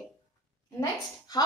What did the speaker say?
Next, how